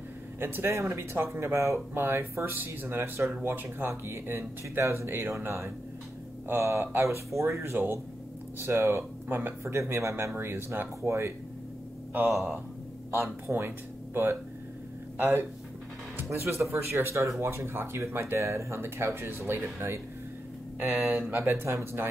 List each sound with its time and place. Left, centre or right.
0.4 s speech: right
3.9 s speech: right
7.2 s speech: right
7.6 s speech: right
10.3 s speech: right
13.5 s speech: right
20.8 s speech: right
21.4 s speech: right